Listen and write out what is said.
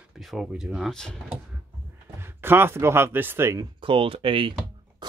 Before we do that, Carthago have this thing called a